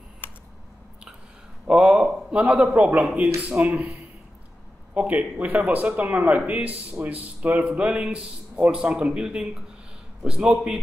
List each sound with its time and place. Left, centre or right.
0.2 s a sound: left
1.7 s a man's voice: centre
4.9 s a man's voice: right